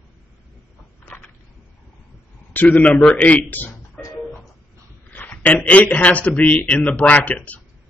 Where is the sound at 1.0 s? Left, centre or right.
Left.